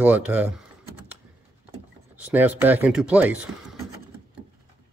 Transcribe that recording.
Until it snaps back into place.